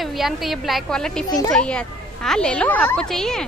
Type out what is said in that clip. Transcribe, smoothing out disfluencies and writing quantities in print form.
वियान को ये ब्लैक वाला टिफिन चाहिए। हाँ ले लो, आपको चाहिए।